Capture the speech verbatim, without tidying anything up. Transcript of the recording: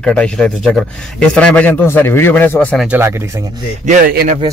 कटाई शटाई तो चेक करो। इस तरह भाईजान तुम सारी वीडियो बने सो असां ने चला के दिख सके। जे। जे।